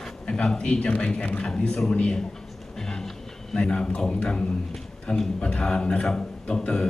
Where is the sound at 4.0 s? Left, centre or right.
Centre.